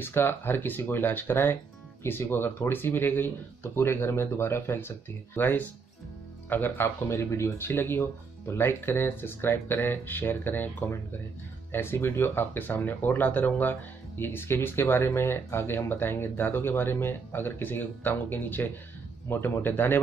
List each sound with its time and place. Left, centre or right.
0.0 s speech: left